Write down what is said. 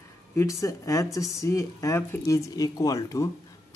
Its HCF is equal to.